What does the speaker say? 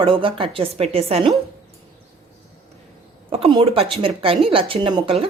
పొడవుగా కట్ చేసి పెట్టేశాను. ఒక 3 పచ్చిమిరపకాయని ఇలా చిన్న ముక్కలుగా